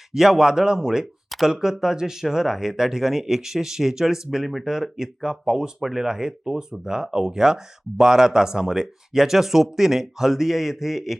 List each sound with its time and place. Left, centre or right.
0.1 s speech: centre